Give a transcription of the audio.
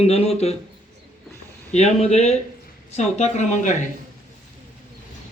होतं. यामध्ये चौथा क्रमांक आहे.